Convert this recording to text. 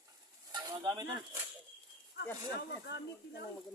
Mga gamit, tol. Yan, yan, yan. Gamit nila.